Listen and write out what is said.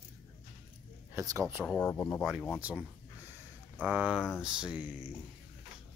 Head sculpts are horrible. Nobody wants them. Let's see.